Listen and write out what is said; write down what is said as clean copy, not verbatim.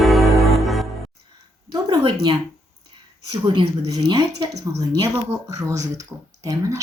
Доброго дня! Сьогодні у нас буде заняття з мовленнєвого розвитку. Тема